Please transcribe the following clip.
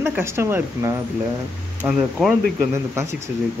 என்ன கஷ்டமாக இருக்குன்னா, அதில் அந்த குழந்தைக்கு வந்து அந்த பிளாஸ்டிக் சர்ஜரி.